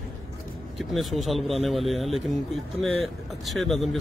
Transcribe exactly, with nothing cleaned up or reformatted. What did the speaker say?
कितने सौ साल पुराने वाले हैं, लेकिन उनको इतने अच्छे नज़म के।